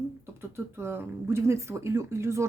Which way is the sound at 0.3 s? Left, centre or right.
Right.